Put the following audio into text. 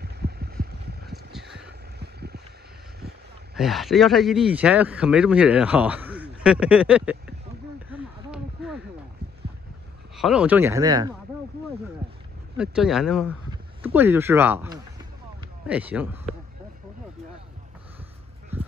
哎呀，这药材基地以前可没这么些人哈。好整交年的。马道过去了。那交年的吗？都过去就是吧。那也行。